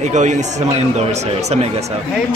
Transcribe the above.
Ikaw yung isa sa mga endorser sa Megasoft.